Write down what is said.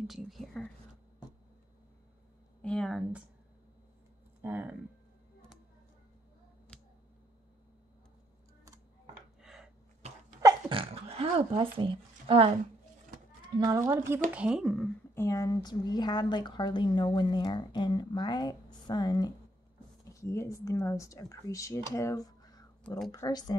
Do here. And oh, bless me. Not a lot of people came, and we had like hardly no one there. And my son, he is the most appreciative little person.